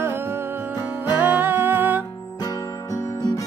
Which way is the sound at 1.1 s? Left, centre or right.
Right.